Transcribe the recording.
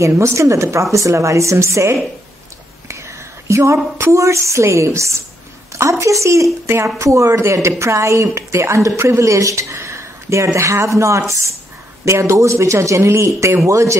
And Muslim that the Prophet ﷺ said, your poor slaves, obviously they are poor, they are deprived, they are underprivileged, they are the have-nots, they are those which are generally, they were